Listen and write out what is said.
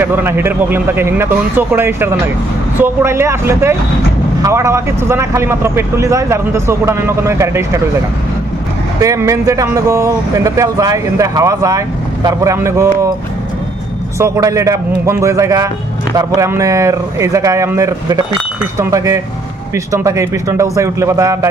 ধরে না, হেডের প্রবলেম থাকে, হেংনা তখন চোখ উড়াই স্টার্ট লাগে। চোখ উড়াইলে আসলে হাওয়া টাওয়া কিচ্ছু জানা, খালি মাত্র পেট্রোলই যায়, যার জন্য চোখ উড়ানোর কোনো গাড়িটা স্টার্ট হয়ে যায়। তে মেন যেটা আপনাকে এনতে তেল যায়, এনতে হাওয়া যায়, তারপরে আপনাকে চোখ উড়াইলে এটা বন্ধ হয়ে যায়। তারপরে আপনার এই জায়গায় আপনার যেটা পিস্টন থাকে, এই পিস্টনটা উঁচাই উঠলে বাদা।